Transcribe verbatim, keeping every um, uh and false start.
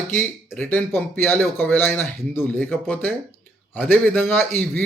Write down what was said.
Return పంపించాలి ఒకవేళ ఆయన హిందూ లేకపోతే. అదేవిధంగా ఈ.